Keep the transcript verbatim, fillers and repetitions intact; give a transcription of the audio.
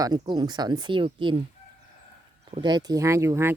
อนกุ้งสอนซิวกิน ผู้ใดที่หาอยู่หา